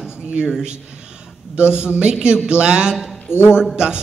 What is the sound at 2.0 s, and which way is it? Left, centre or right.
Speech, right.